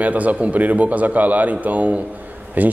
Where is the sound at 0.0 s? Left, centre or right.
Right.